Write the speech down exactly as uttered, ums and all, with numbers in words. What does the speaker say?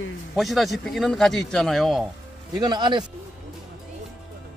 보시다시피 이런 가지 있잖아요. 이거는 안에.